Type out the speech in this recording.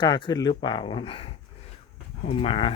กล้าขึ้นหรือเปล่า หมา